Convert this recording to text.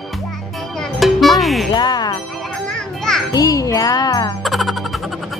Mangga. Ada mangga. Iya.